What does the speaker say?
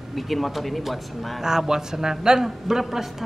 Bikin motor ini buat senang. Nah, buat senang dan berprestasi.